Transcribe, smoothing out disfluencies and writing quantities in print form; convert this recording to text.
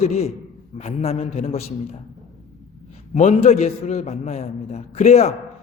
만나면 되는 것입니다. 먼저 예수를 만나야 합니다. 그래야